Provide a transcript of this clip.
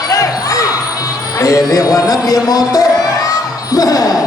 เรียกว่านักเรียนม.ต้น แม่